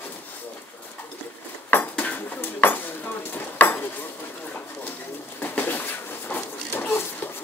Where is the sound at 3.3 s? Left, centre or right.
Left.